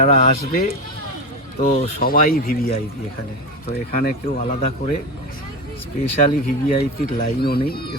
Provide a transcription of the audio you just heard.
যারা আসবে তো সবাই ভিভিআইপি এখানে, তো এখানে কেউ আলাদা করে স্পেশালি ভিভিআইপির লাইনও নেই।